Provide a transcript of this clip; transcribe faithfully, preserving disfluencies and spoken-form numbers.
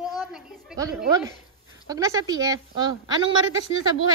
Wag, wag, wag na sa T F. Oh, anong marites niyo sa buhay?